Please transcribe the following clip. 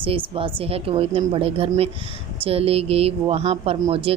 इस बात से है कि वो इतने बड़े घर में चली गई, वहाँ पर मौजें।